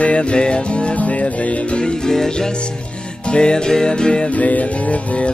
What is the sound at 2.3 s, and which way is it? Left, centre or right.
Music, left.